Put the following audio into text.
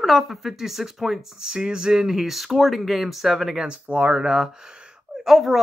Coming off a 56-point season, he scored in Game 7 against Florida. Overall,